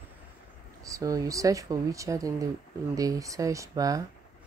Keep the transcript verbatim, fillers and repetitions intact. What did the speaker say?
So you search for WeChat in the in the search bar.